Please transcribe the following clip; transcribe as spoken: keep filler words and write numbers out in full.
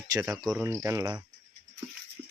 स्वच्छता करून त्यांना.